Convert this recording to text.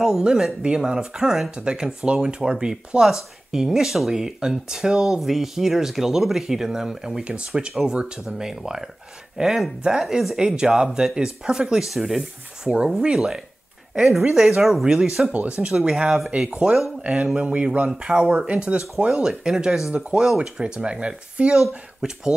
That'll limit the amount of current that can flow into our B plus initially until the heaters get a little bit of heat in them and we can switch over to the main wire. And that is a job that is perfectly suited for a relay. And relays are really simple. Essentially, we have a coil, and when we run power into this coil, it energizes the coil, which creates a magnetic field, which pulls